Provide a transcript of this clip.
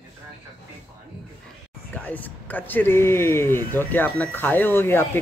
Guys कचरी जो कि आपने खाए होगी आपके।